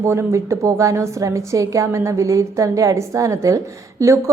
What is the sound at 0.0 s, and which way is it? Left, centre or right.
Speech, right.